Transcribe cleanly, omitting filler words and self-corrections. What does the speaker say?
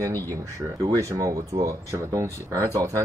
天的饮食，就为什么我做什么东西。反正早餐。